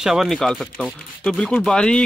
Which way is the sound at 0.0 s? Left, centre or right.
Centre.